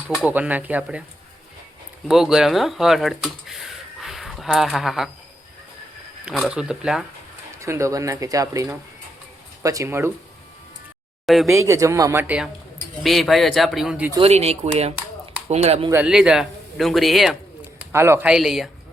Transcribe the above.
ભૂકો કરી નાખીએ આપણે. બહુ ગરમ હે, હળ હળતી. હા હા હા હા. હાલો, શુદ્ધ પેલા છુંદો કરી નાખીએ ચાપડીનો, પછી મળું. ભાઈઓ બે ગયા જમવા માટે. બે ભાઈઓ ચાપડી ઊંધિયું ચોરી નાખ્યું એમ. ભૂંગળા બુંગળા લીધા, ડુંગળી હે. હાલો, ખાઈ લઈએ.